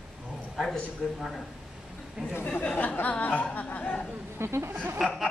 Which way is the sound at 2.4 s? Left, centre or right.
Left.